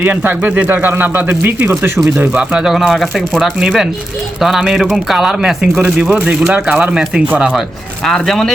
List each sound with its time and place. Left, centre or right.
0.0 s speech: right
2.3 s speech: centre
2.7 s speech: centre
8.0 s speech: centre